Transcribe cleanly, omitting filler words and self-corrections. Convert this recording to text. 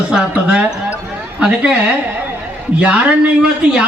ಆಗ್ತದ. ಅದಕ್ಕೆ ಯಾರನ್ನ ಇವತ್ತು.